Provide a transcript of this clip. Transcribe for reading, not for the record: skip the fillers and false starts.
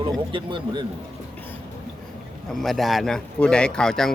ละ 6-7 หมื่นหมดเลยนี่ ธรรมดานะ ผู้ใดเข้าจัง